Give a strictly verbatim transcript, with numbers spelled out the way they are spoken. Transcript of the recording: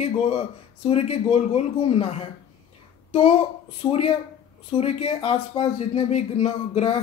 सूर्य के गोल गोल घूमना है। तो सूर्य सूर्य के आसपास जितने भी ग्रह।